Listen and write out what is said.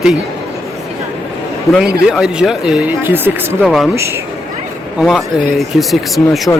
Değil. Buranın bir de ayrıca kilise kısmı da varmış. Ama kilise kısmından şu an